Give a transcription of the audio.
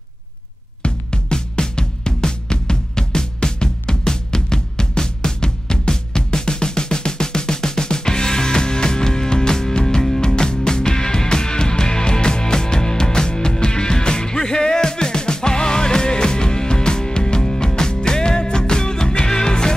We're having a party, dancing to the music.